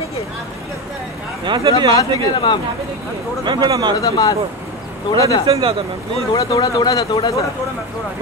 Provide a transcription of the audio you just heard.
यहाँ से भी, यहाँ से भी। मैम। मैम थोड़ा मास्क, थोड़ा सा मास्क, थोड़ा सा डिस्टेंस ज़्यादा मैम प्लीज। थोड़ा थोड़ा थोड़ा सा, थोड़ा सा।